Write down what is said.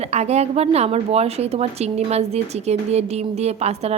আগে একবার না আমার বর সেই তোমার চিংড়ি মাছ দিয়ে, চিকেন দিয়ে, ডিম দিয়ে পাস্তা।